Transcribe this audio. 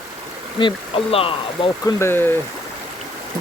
മീൻ അല്ലാ ബൗക്കുണ്ട്.